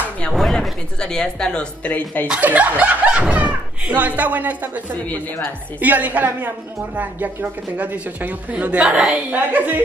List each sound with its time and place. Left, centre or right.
0.2 s speech: centre
1.9 s a woman's voice: left
2.4 s speech: right
7.7 s speech: right